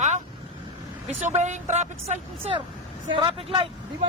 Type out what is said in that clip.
Ha? Disobeying traffic sign, sir. Sir. Traffic light. Di ba?